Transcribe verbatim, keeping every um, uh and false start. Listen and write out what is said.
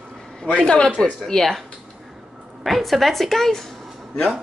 I think I want to put, yeah. Right, so that's it, guys. Yeah.